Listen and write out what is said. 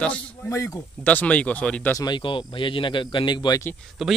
10 मई को, 10 मई को, सॉरी 10 मई को भैया जी ने गन्ने की बुआई की। तो भैया।